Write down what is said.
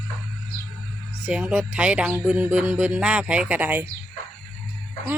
เสียงรถไถดังบึนบึนบึนหน้าไผกระได